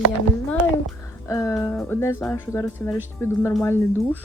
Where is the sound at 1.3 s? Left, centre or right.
Centre.